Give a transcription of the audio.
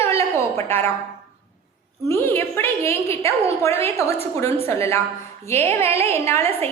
லெவலில் கோவப்பட்டாராம். நீ எப்படி என்கிட்ட உன் புடவையை துவைச்சு கொடுன்னு சொல்லலாம்? என் வேலை என்னால் செய்ய.